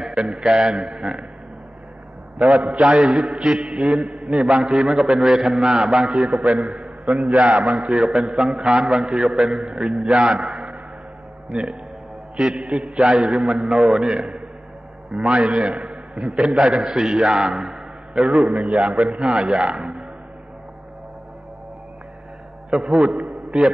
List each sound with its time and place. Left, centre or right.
0.4 s a man's voice: centre
2.5 s a man's voice: centre
3.8 s a sound: centre
4.4 s a man's voice: centre
6.8 s a sound: centre
7.2 s a man's voice: centre
7.6 s a man's voice: centre
8.0 s a man's voice: centre
12.4 s a man's voice: centre
14.1 s a man's voice: centre
17.6 s a sound: centre
18.7 s a man's voice: centre
22.7 s a man's voice: centre